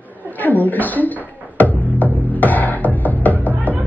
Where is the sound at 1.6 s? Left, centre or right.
Left.